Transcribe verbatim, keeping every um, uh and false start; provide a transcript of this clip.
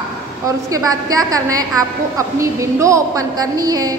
और उसके बाद क्या करना है, आपको अपनी विंडो ओपन करनी है।